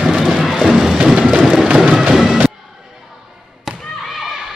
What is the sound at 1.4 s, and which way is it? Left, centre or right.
Music, centre.